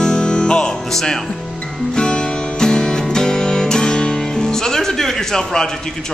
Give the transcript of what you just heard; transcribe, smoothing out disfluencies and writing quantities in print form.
Of the sound. So there's a do-it-yourself project you can try.